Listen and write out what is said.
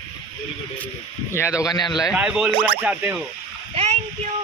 या दोघांनी आणलाय. काय बोलना चाहते हो? Thank you.